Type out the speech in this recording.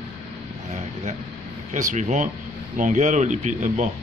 هكذا suivant longueur. Bon.